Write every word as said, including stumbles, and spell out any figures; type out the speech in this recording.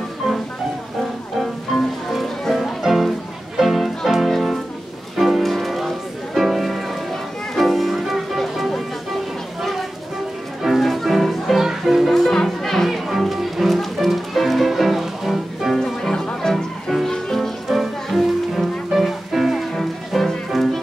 这样会找到自己。